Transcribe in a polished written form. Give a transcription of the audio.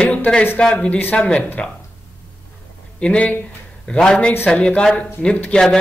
सही उत्तर है इसका विदिशा मैत्रा। इन्हें राजनयिक सलाहकार नियुक्त किया गया।